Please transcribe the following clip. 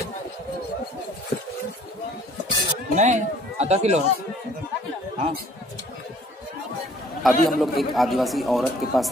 नहीं, आधा किलो। हाँ। अभी हम लोग एक आदिवासी औरत के पास।